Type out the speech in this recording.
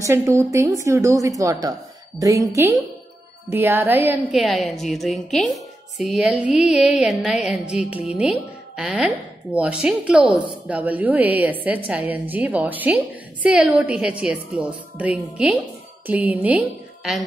Two things you do with water. Drinking, D-R-I-N-K-I-N-G, drinking, C-L-E-A-N-I-N-G, cleaning, and washing clothes, W-A-S-H-I-N-G, washing, C-L-O-T-H-E-S, clothes. Drinking, cleaning and